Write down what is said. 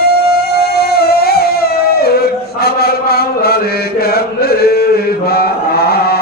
আমার মাওলারে কেমনে?